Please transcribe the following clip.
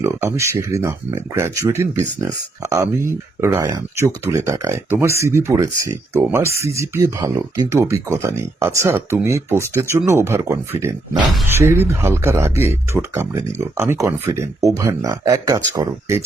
আমি Shehrin Ahmed, graduate in business. আমি Ryan চোখ তুলে তাকায়। তোমার সিভি পড়েছি, তোমার সিজিপিএ ভালো, কিন্তু অভিজ্ঞতা নেই। আচ্ছা, তুমি এই পোস্টের জন্য ওভার কনফিডেন্ট না? শেহরিন হালকা রাগে ঠোঁট কামড়ে নিল। আমি কনফিডেন্ট, ওভার না। এক কাজ করো, এই